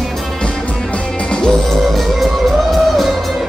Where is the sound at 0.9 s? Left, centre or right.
Centre.